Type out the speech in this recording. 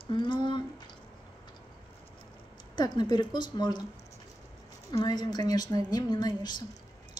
Но так, на перекус можно. Но этим, конечно, одним не наешься.